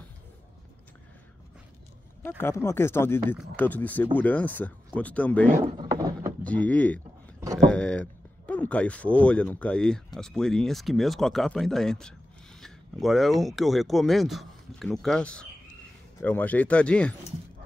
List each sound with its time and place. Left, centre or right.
2.2 s speech: centre
5.6 s rowboat: centre
6.4 s speech: centre